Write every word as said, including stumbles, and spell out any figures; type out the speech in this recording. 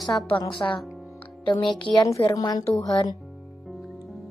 Bangsa-bangsa. Demikian firman Tuhan.